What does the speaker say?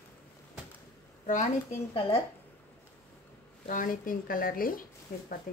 Rani pink colour, Rani pink கலர்லேயே இது பார்த்தீங்கன்னா.